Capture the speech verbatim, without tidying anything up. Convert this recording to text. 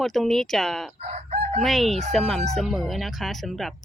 ตรงนี้จะ ไม่สม่ำเสมอนะคะสำหรับ